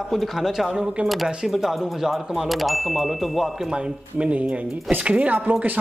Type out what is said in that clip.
आपको दिखाना चाह रहा हूँ कि मैं वैसे ही बता दूं 1000 कमा लो, लाख कमा लो, तो वो आपके माइंड में नहीं आएंगी। स्क्रीन आप लोगों के।